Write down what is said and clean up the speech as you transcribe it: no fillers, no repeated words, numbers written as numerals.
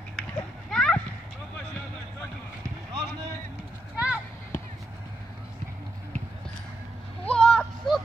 Rożny! Tak! Ło, co?